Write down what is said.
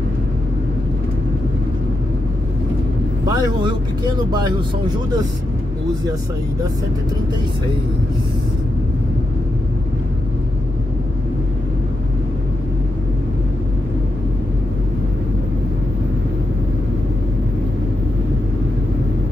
Bairro Rio Pequeno, bairro São Judas, use a saída 136.